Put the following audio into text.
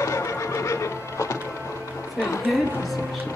Für Hilfe.